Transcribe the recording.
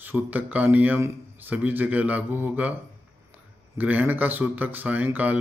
सूतक का नियम सभी जगह लागू होगा। ग्रहण का सूतक सायंकाल।